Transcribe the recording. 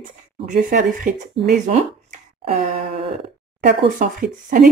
Donc je vais faire des frites maison. Tacos sans frites, ça